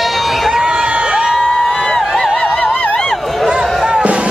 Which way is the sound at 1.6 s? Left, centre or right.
Centre.